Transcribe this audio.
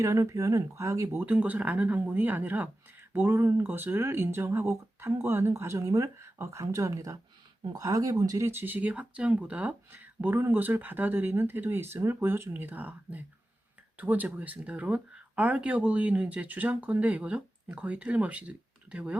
라는 표현은 과학이 모든 것을 아는 학문이 아니라 모르는 것을 인정하고 탐구하는 과정임을 강조합니다. 과학의 본질이 지식의 확장보다 모르는 것을 받아들이는 태도에 있음을 보여줍니다. 네. 두 번째 보겠습니다, 여러분. Arguably는 이제 주장컨대 이거죠. 거의 틀림없이 되고요.